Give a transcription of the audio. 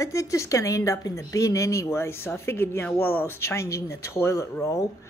They're just going to end up in the bin anyway, so I figured, you know, while I was changing the toilet roll,